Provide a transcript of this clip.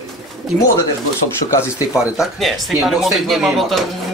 I młode też są przy okazji z tej pary, tak? Nie, z tej pary młodych nie ma, bo to